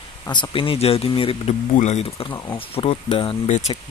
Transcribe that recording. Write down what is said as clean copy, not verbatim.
Asap ini jadi mirip debu lah gitu karena off-road dan becek.